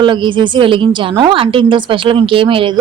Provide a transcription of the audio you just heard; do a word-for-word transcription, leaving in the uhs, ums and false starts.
గీసేసి వెలిగించాను. అంటే ఇందులో స్పెషల్గా ఇంకేమీ లేదు.